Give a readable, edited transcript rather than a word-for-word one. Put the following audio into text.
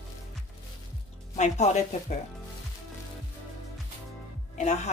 My powdered pepper, and I